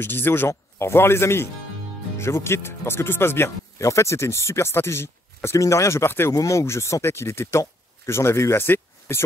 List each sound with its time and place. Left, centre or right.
0.0 s speech: left
6.3 s speech: left